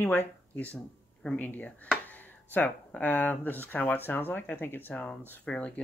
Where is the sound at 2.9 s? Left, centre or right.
Left.